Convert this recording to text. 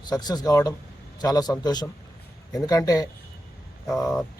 Success కావడం చాలా సంతోషం. ఎందుకంటే